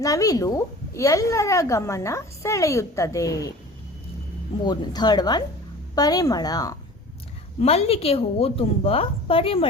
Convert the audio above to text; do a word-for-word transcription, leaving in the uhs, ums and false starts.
ನವಿಲು ಎಲ್ಲರ ಗಮನ ಸೆಳೆಯುತ್ತದೆ. ಮೂರನೇ, ಥರ್ಡ್ ಒನ್, ಪರಿಮಳ. ಮಲ್ಲಿಗೆ ಹೂವು ತುಂಬ ಪರಿಮಳ.